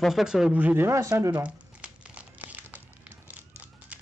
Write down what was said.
Pense pas que ça aurait bougé des masses, hein, dedans.